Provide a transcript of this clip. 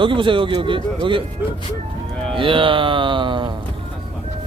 여기 보세요, 여기, 여기, 여기. 이야.